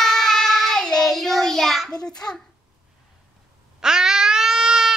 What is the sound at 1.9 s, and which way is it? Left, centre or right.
Speech, centre.